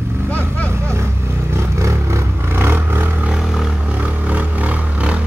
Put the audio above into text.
Sir, sir, sir.